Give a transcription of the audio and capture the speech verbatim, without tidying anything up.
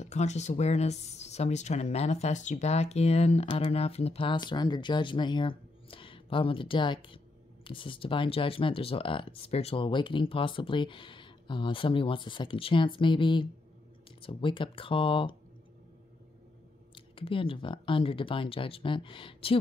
Conscious awareness. Somebody's trying to manifest you back in. I don't know, from the past or under judgment here. Bottom of the deck. This is divine judgment. There's a, a spiritual awakening possibly. Uh, somebody wants a second chance maybe. It's a wake-up call. It could be under, under divine judgment. Two.